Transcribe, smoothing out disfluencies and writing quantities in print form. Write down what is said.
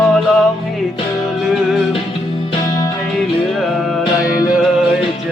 ร้องให้เธอลืม ไม่เหลืออะไรเลยจะ